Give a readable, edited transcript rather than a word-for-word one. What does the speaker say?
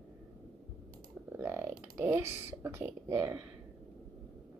Like this. Okay, there.